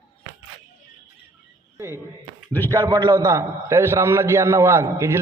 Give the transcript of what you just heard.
दुष्काळ पडला होता, त्यावेळेस रामनाथजी अण्णा वाघ हे.